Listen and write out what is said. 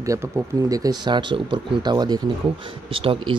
Gap up opening देकर 60 से ऊपर खुलता हुआ देखने को स्टॉक।